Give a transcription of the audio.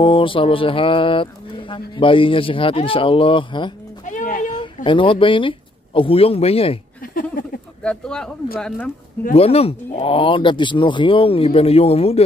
Selalu sehat. Bayinya sehat insya Allah. Hah? Ayo, ayo. En hoe oud ben je nu? Oh, hoe jong ben jij? Udah tua, Om, 26. 26? Oh, dat is nog jong. Je bent een jonge moeder.